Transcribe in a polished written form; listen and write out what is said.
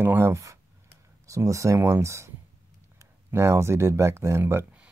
They don't have some of the same ones now as they did back then, but.